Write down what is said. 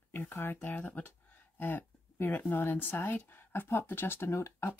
your card there that would be written on inside. I've popped the just a note up.